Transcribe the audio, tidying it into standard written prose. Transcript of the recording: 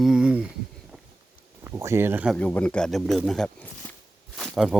โอเคนะครับ อยู่บรรยากาศเดิมๆนะครับ ตอนผม